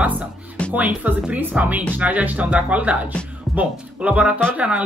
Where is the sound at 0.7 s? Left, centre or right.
Right.